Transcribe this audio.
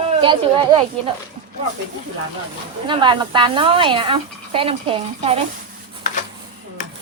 แกะชื่อเอื้อยกินเด้อ น้ำหวานหมากตาลน้อยนะ เอ้า ใส่น้ำแข็ง ใส่ไหม